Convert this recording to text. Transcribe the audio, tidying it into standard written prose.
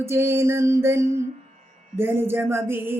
Nandan ധനുജമഭി.